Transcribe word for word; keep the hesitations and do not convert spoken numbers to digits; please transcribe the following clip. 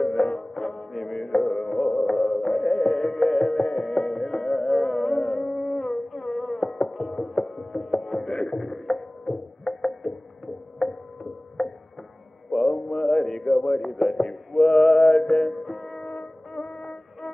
నిమిషమో పమరి గమరి దని వాడ.